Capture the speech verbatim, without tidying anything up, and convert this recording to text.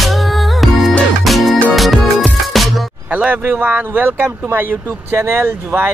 Hello everyone, welcome to my YouTube channel Jubail.